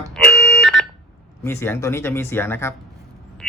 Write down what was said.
มีเสียงตัวนี้จะมีเสียงนะครับ